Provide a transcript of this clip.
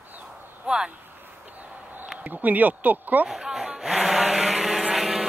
One. Quindi io tocco.